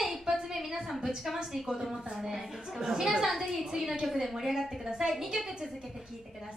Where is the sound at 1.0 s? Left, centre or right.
Centre.